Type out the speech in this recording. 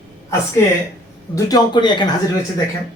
আজকে দুটি অঙ্ক নিয়ে এখানে হাজির হয়েছে। দেখেন।